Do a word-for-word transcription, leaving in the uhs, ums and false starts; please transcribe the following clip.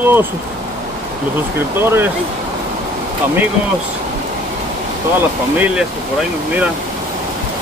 Todos los suscriptores, amigos, todas las familias que por ahí nos miran.